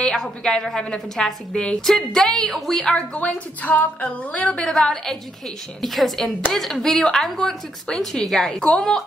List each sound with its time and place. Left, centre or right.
0.0 s a woman's voice: centre
4.6 s a woman's voice: centre